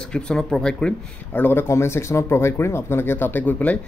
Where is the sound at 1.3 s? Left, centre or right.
Left.